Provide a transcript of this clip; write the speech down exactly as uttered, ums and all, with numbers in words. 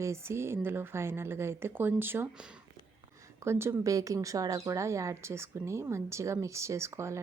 వేసి ఇందులో ఫైనల్గా అయితే కొంచెం కొంచెం బేకింగ్ సోడా కూడా యాడ్ చేసుకుని మంచిగా మిక్స్ చేసుకోవాలి.